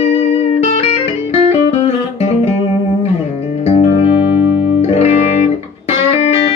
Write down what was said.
(no speech)